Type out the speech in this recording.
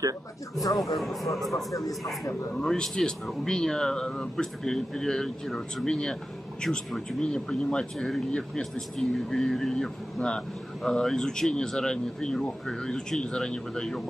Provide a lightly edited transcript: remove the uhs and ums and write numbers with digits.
Вот таких все равно как бы спортсмен есть спортсмен. Да. Ну, естественно, умение быстро переориентироваться, умение чувствовать, умение понимать рельеф местности и рельеф дна, изучение заранее, тренировка, изучение заранее водоема.